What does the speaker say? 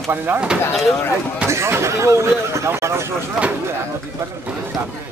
Panina.